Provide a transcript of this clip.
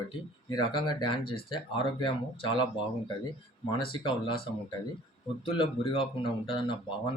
ఈ రకంగా డ్యాన్స్ చేస్తే ఆరోగ్యము చాలా బాగుంటుంది, మానసిక ఉల్లాసం ఉంటుంది, ఒత్తిళ్ళకు గురి కాకుండా ఉంటుందన్న భావన.